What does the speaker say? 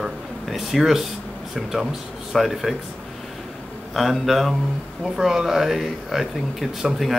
Any serious symptoms, side effects. And overall, I think it's something.